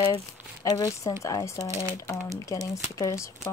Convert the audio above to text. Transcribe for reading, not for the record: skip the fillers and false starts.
Ever since I started getting stickers